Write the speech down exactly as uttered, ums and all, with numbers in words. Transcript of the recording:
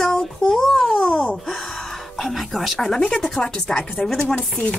So cool. Oh my gosh. All right, let me get the collector's guide because I really want to see.